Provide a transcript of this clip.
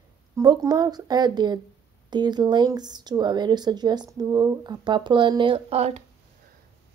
Bookmarks add these links to a very suggestive popular nail art.